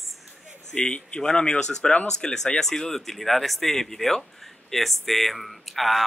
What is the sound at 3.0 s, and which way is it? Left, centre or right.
A man's voice, centre.